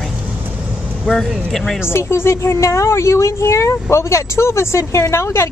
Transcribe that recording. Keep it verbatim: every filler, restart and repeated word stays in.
We're getting ready to roll. See who's in here now? Are you in here? Well, we got two of us in here. Now we got to